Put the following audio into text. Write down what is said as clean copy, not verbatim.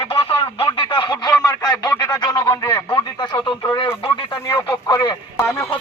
বছর ভোট দিতা ফুটবল মার্কায়, ভোট দিতা জনগণ রে, ভোট দিতা স্বতন্ত্র রে, ভোট দিতা নিরপেক্ষ রে। আমি।